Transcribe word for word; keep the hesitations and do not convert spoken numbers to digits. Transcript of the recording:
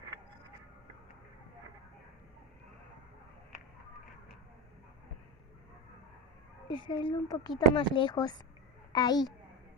Israel un poquito más lejos. Ahí.